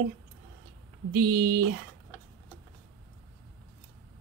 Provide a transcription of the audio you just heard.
The